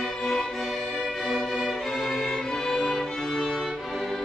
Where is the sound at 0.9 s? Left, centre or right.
Centre.